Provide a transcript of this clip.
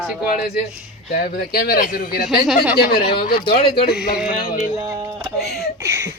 શીખવાડે છે. ત્યારે બધા કેમેરા શરૂ કર્યા, ત્રણ ત્રણ કેમેરા આવ્યા, તો દોડે દોડે બ્લોગ બનાવવા.